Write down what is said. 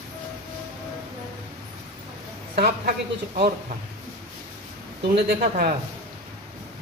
सांप था कि कुछ और था? तुमने देखा था?